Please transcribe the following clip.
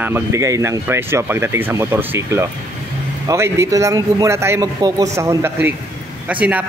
Magbigay ng presyo pagdating sa motorsiklo. Okay, dito lang po muna tayo mag-focus sa Honda Click. Kasi